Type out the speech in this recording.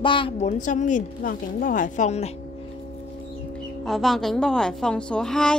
3 400.000, vàng cánh bầu Hải Phòng này. Vàng cánh bầu Hải Phòng số 2.